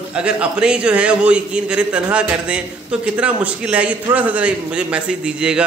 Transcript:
अगर अपने ही जो है वो यकीन करें तनहा कर दें तो कितना मुश्किल है। ये थोड़ा सा ज़रा मुझे मैसेज दीजिएगा।